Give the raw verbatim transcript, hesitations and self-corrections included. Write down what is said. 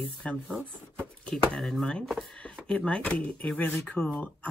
These pencils, keep that in mind. It might be a really cool